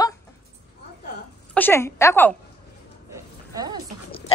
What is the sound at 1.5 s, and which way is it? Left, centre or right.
Speech, centre.